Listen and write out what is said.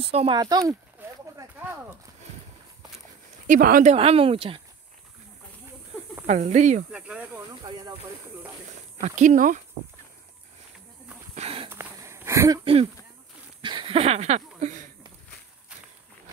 Somatón. ¿Y para dónde vamos, mucha? Al río. La Claudia como nunca había andado por estos lugares. Aquí no.